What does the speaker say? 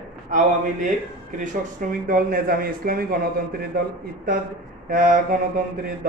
আওয়ামী লীগ, কৃষক শ্রমিক দল, নেজামে ইসলামী গণতন্ত্রী দল ইত্যাদি গণতন্ত্রী।